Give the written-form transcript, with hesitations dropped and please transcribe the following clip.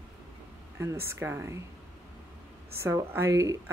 And the sky. So I